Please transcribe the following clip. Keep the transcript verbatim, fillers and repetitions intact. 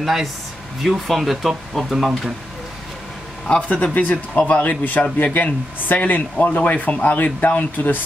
Nice view from the top of the mountain. After the visit of Arid, we shall be again sailing all the way from Arid down to the